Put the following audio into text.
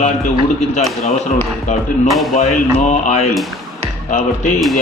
అలాంటి ఉడికించాల్సిన అవసరం లేదు కాబట్టి no boil no oil కాబట్టి ఇది.